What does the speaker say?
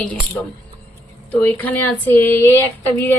একদম। তো এখানে আছে একটা বিরিয়ানি।